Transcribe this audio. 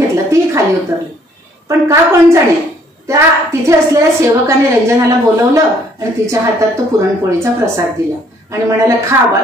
घेतलं, तीही खाली उतरली. पण का कोण जाणे, त्या तिथे असलेल्या सेवकाने रंजनाला बोलवलं आणि तिच्या हातात तो पुरणपोळीचा प्रसाद दिला आणि म्हणाला, खा.